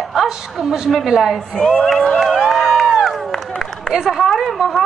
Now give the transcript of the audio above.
अश्क मुझ में मिलाए थे। इजहार।